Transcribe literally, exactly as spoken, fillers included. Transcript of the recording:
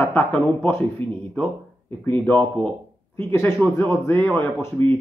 Attaccano un po', sei finito, e quindi dopo, finché sei sullo zero zero hai la possibilità.